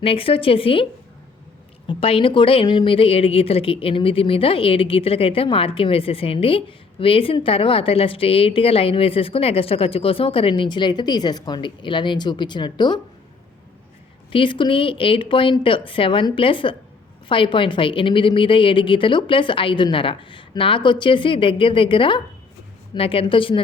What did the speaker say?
Next వచ్చేసి పైన కూడా 8 మీద 7 గీతలకి, 8 మీద 7 గీతలకైతే మార్కింగ్ వేసేసేయండి. వేసిన తర్వాత ఇలా స్ట్రైట్గా లైన్ వేసేసుకుని ఎగస్ట్రా ఖర్చు కోసం ఒక 2 ఇంచులు అయితే తీసేసుకోండి. ఇలా నేను చూపించినట్టు తీసుకుని 8.7 ప్లస్ 5.5, 8 మీద 7 గీతలు ప్లస్ 5.5. నాకు వచ్చేసి దగ్గర దగ్గర నాకు ఎంత వచ్చిందంటే